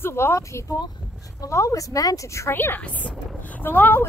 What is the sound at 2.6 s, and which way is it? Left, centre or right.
Speech, left.